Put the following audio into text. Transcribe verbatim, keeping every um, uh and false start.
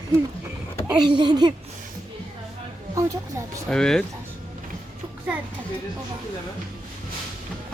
Elledim. Ama çok güzel bir şey. Evet. Çok güzel bir taktik baba.